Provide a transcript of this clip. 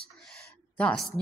Thus,